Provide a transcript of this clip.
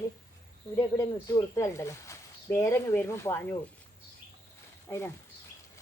ഇവിടെ കൂടെ അങ്ങ് ഇട്ട് കൊടുത്താലുണ്ടല്ലോ, വേരങ്ങ് വരുമ്പോൾ പാഞ്ഞോളും. അതിനാ.